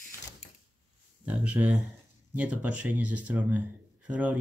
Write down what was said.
Także nie to patrzenie ze strony Ferroli.